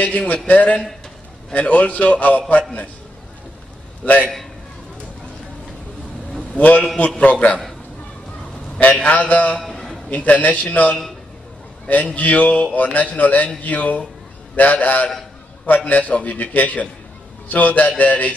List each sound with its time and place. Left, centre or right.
0.0 s a man's voice: left
4.0 s a man's voice: left
6.5 s a man's voice: left
8.7 s a man's voice: left
9.6 s a sound: centre
10.0 s a man's voice: left
12.2 s a man's voice: left